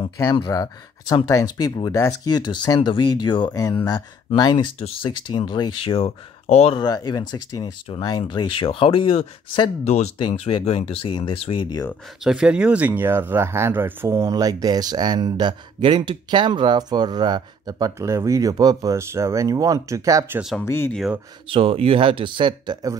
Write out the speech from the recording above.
Camera, sometimes people would ask you to send the video in 9:16 ratio or even 16:9 ratio. How do you set those things? We are going to see in this video. So if you're using your Android phone like this and get into camera for the particular video purpose, when you want to capture some video, so you have to set everything.